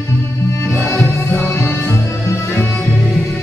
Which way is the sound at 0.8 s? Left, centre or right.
Left.